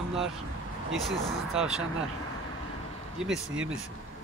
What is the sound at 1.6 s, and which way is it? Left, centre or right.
Speech, centre.